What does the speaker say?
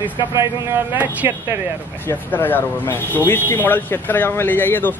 इसका प्राइस होने वाला है 76,000 रुपये। 76,000 रुपये में 24 की मॉडल 76,000 में ले जाइए दोस्तों।